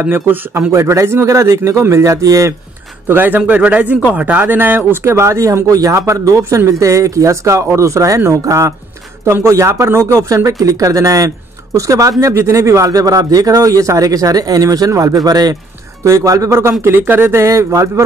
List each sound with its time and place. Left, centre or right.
0.0 s speech: right
0.6 s a man's voice: right
3.1 s a man's voice: right
16.0 s a man's voice: right
16.8 s speech: right
17.5 s a man's voice: right